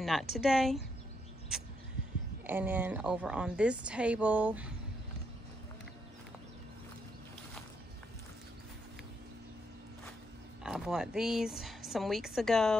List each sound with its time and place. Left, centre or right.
0.0 s a woman's voice: centre
2.4 s a woman's voice: centre
10.6 s a woman's voice: centre